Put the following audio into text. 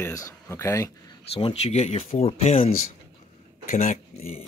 Is. Okay, so once you get your 4 pins connect,